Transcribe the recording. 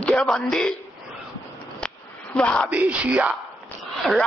Deobandi, Wahhabi, Shia.